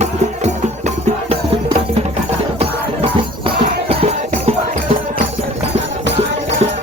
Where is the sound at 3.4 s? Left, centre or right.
Right.